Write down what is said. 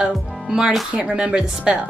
Marty can't remember the spell.